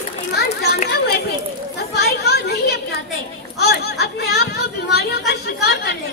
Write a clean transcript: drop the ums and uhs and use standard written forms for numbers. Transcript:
ईमान जानते हुए भी सफाई को नहीं अपनाते और अपने आप को बीमारियों का शिकार कर लेते।